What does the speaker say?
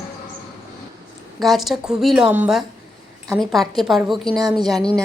গাছটা খুবই লম্বা, আমি পারতে পারবো কি না আমি জানি না।